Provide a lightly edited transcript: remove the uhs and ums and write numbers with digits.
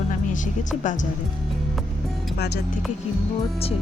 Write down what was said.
আমি এসে গেছি বাজারে। বাজার থেকে কিনবো হচ্ছে।